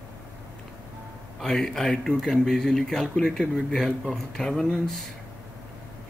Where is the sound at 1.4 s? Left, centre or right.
Centre.